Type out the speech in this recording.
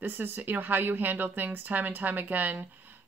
This is, you know, how you handle things time and time again.